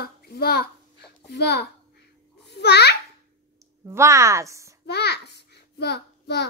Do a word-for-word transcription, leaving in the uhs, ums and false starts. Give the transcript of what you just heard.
V V. What? Vase. Vase. V V.